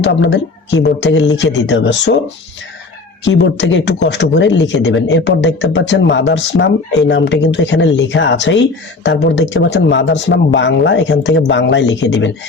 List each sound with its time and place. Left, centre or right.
0.0 s speech: left
3.2 s speech: left